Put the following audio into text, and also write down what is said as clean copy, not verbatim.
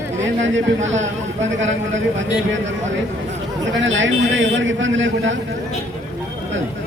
ఇదేందని చెప్పి మళ్ళీ ఇబ్బందికరంగా ఉంటుంది, బంద్ చేయించడం జరుగుతుంది. అందుకనే లైన్ ఉంటే ఎవరికి ఇబ్బంది లేకుండా ఉంటుంది.